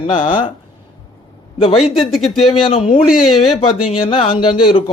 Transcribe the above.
இந்த வைத்தியத்துக்கு தேவையான மூலிகையவே பார்த்தீங்கன்னா அங்கங்கே இருக்கும்.